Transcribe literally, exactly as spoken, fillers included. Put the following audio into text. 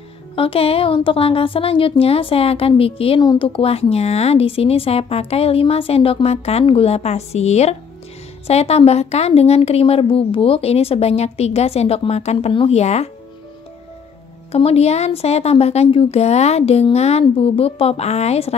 Oke, untuk langkah selanjutnya saya akan bikin untuk kuahnya. Di sini saya pakai lima sendok makan gula pasir. Saya tambahkan dengan creamer bubuk, ini sebanyak tiga sendok makan penuh ya. Kemudian saya tambahkan juga dengan bubuk pop ice.